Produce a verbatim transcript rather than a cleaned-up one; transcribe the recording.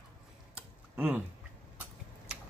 Mm.